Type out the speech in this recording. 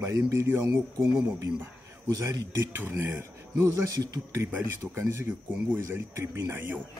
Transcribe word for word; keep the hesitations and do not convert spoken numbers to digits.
Bayembeli yango Congo mobimba. Ozali détourneur, mais oza surtout tribaliste. Okanisi ke Congo ezali tribu na yo.